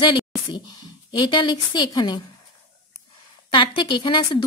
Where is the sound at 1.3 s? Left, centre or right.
Centre.